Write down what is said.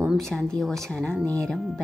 ഓം ശാന്തി ഓശാന, നേരം.